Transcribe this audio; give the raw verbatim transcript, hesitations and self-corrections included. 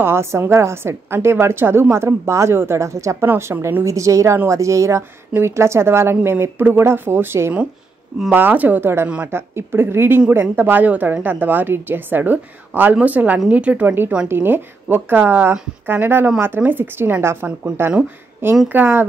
ఆసంగా రాస్తాడు. అంటే వాడు చదువు మాత్రం బాగా చదువుతాడు, అసలు చెప్పనవసరం లేదు. నువ్వు ఇది చేయరా, నువ్వు అది చేయరా, నువ్వు ఇట్లా చదవాలని మేము ఎప్పుడు కూడా ఫోర్స్ చేయము. బాగా చదువుతాడు అనమాట. ఇప్పుడు రీడింగ్ కూడా ఎంత బాగా చదువుతాడంటే అంత బాగా రీడ్ చేస్తాడు. ఆల్మోస్ట్ అలా అన్నిట్లో ట్వంటీ ట్వంటీనే, ఒక కన్నడలో మాత్రమే sixteen and half అనుకుంటాను. ఇంకా.